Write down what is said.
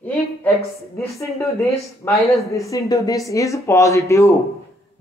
If x this into this minus this into this is positive,